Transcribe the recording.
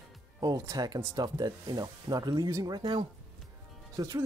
Old tech and stuff that, you know, not really using right now. So it's really